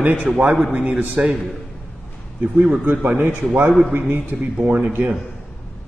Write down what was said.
Nature, why would we need a Savior? If we were good by nature, why would we need to be born again?